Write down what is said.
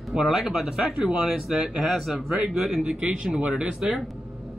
What I like about the factory one is that it has a very good indication what it is there.